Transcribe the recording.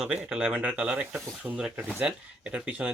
হবে। এটা lavender colour, একটা খুব সুন্দর একটা ডিজাইন। এটার পিছনে।